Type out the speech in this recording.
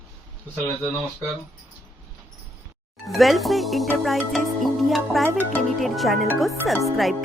तर सगळ्यांचा नमस्कार. Welfare Enterprises India Private Limited channel को सब्सक्राइब.